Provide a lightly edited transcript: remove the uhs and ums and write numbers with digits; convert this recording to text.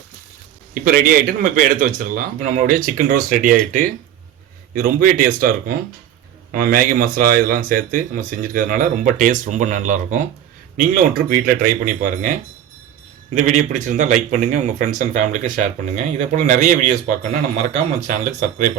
இப்போ ரெடி ஆகிட்டு நம்ம இப்போ எடுத்து வச்சிடலாம். இப்போ நம்மளுடைய chicken roast ready ஆகிட்டு இது ரொம்பவே டேஸ்ட்டாக இருக்கும். நம்ம மேகி மசாலா இதெல்லாம் சேர்த்து நம்ம செஞ்சுருக்கிறதுனால ரொம்ப டேஸ்ட் ரொம்ப நல்லாயிருக்கும். நீங்களும் ஒரு ட்ரிப் வீட்டில் ட்ரை பண்ணி பாருங்கள். இந்த வீடியோ பிடிச்சிருந்தால் லைக் பண்ணுங்கள், உங்கள் ஃப்ரெண்ட்ஸ் அண்ட் ஃபேமிலிக்கு ஷேர் பண்ணுங்கள். இதே போல் நிறைய வீடியோஸ் பார்க்கணுன்னா நம்ம மறக்காமல் நம்ம சேனலுக்கு சப்ஸ்கிரைப்.